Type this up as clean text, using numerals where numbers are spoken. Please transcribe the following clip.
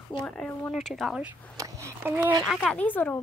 $1 or $2. And then I got these little